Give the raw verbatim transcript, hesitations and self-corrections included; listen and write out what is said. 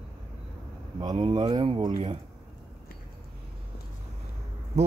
Balonlari ham bo'lgan. Bu.